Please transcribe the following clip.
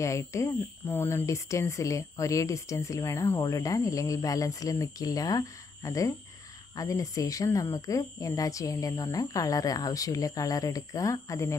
ആയിട്ട് മൂന്നും ഡിസ്റ്റൻസിൽ, ഒരേ ഡിസ്റ്റൻസിൽ വേണം ഹോളിടാൻ, ഇല്ലെങ്കിൽ ബാലൻസിൽ നിൽക്കില്ല അത്. അതിന് ശേഷം നമുക്ക് എന്താ ചെയ്യേണ്ടതെന്ന് പറഞ്ഞാൽ കളറ്, ആവശ്യമില്ല കളർ എടുക്കുക. അതിനെ.